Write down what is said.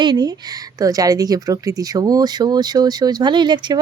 হয়নি। তো চারিদিকে প্রকৃতি সবুজ সবুজ সবুজ সবুজ, ভালোই লাগছে।